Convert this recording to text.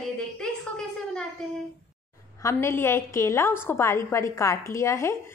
ये देखते हैं इसको कैसे बनाते हैं। हमने लिया एक केला, उसको बारीक बारीक काट लिया है।